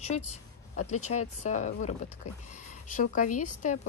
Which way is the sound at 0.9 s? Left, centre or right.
Left.